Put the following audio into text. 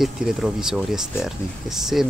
Retrovisori esterni che se